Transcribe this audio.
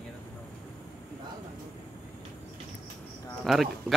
আর।